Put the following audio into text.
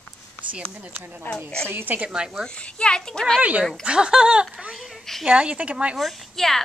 See, I'm going to turn it on you. So you think it might work? Yeah, I think it might work. Where are you? I'm right here. Yeah, you think it might work? Yeah.